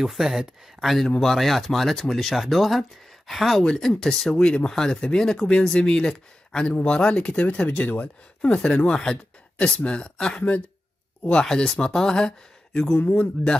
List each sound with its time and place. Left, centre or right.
0.0 s speech: centre; by 8.5 s left
8.7 s speech: centre